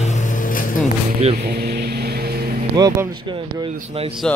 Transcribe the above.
Beautiful. Well, I'm just gonna enjoy this nice